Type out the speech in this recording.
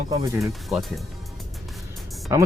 깜깜해질 것 같아요.